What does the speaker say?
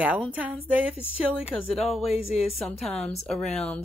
Valentine's Day if it's chilly, because it always is sometimes around.